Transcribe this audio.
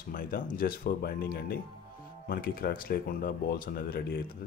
Maida just for binding అండి. మనకి cracks లేకుండా బాల్స్ అనేది రెడీ అవుతుంది.